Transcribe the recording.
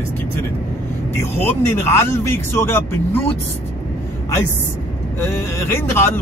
Das gibt's ja nicht. Die haben den Radlweg sogar benutzt als Rennradl.